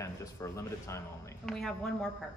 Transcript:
Just for a limited time only. And we have one more perk.